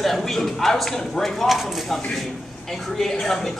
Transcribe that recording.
That week, I was going to break off from the company and create a company.